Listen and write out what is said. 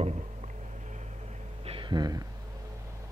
ง